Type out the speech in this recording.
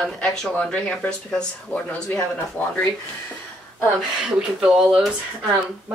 Extra laundry hampers because Lord knows we have enough laundry. We can fill all those. My